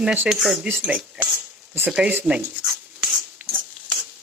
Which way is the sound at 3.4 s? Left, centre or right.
Right.